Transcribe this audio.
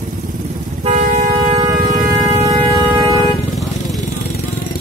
(no speech)